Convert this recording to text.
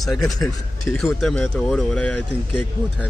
Sir का दर्द ठीक होता है, मैं तो और हो रहा है। I think cake बहुत है।